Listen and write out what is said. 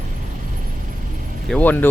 เดี๋ยววนดู